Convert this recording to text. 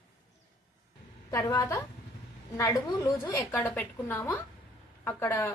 తర్వాత నడుము లూజు ఎక్కడ పెట్టుకున్నామో అక్కడ.